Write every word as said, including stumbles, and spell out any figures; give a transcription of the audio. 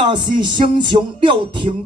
也是丞相廖廷。